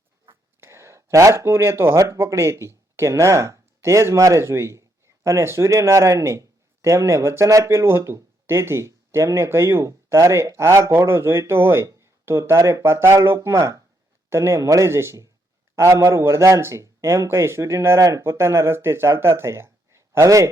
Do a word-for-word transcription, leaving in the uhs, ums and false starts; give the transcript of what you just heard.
રાજકુંવરીએ તો હઠ પકડી હતી કે ના, તે જ મારે જોઈએ, અને સૂર્યનારાયણને તેમને વચન આપેલું હતું. તેથી તેમને કહ્યું, તારે આ ઘોડો જોઈતો હોય તો તારે પાતાળ લોકમાં તને મળી જશે, આ મારું વરદાન છે. એમ કહી સૂર્યનારાયણ પોતાના રસ્તે ચાલતા થયા. હવે.